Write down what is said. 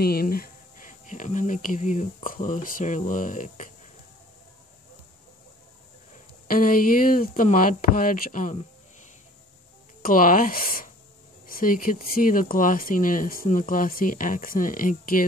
Here, I'm gonna give you a closer look. And I used the Mod Podge gloss, so you could see the glossiness and the glossy accent it gives.